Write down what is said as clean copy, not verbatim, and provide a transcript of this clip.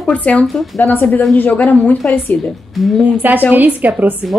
90% da nossa visão de jogo era muito parecida. Muito. Você acha que é isso que aproximou?